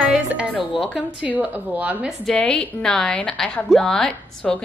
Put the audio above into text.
Guys, and welcome to Vlogmas Day 9. I have not spoken